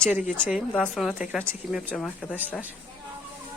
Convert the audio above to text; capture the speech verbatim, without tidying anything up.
İçeri geçeyim. Daha sonra tekrar çekim yapacağım arkadaşlar.